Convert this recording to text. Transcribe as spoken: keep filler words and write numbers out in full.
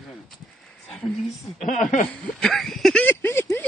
seventies.